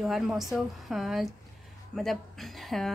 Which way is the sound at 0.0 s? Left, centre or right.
Centre.